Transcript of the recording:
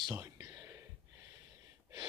Son.